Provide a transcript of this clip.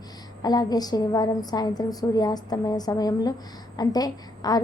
అలాగే శనివారం సాయంత్రం సూర్యాస్తమయ సమయంలో అంటే 6.